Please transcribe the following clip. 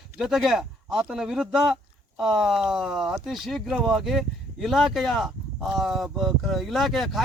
ಜೊತೆಗೆ ಆತನ ವಿರುದ್ಧ ಅತಿ ಶೀಘ್ರವಾಗಿ ಇಲಾಖೆಯ.